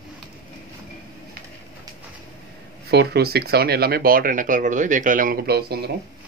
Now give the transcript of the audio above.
4267 எல்லாமே பார்டர் என்ன கலர் வருதோ இதே கலரில் உங்களுக்கு ப்ளவுஸ் வந்துடும்.